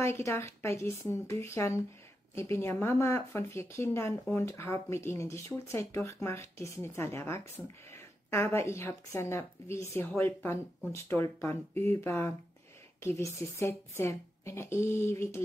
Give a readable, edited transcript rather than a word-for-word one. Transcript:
Gedacht bei diesen Büchern. Ich bin ja Mama von 4 Kindern und habe mit ihnen die Schulzeit durchgemacht. Die sind jetzt alle erwachsen. Aber ich habe gesehen, wie sie holpern und stolpern über gewisse Sätze, wenn er ewig